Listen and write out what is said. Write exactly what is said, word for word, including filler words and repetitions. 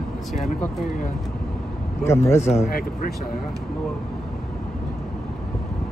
Xe nó có cái compressor. Air compressor á, nó.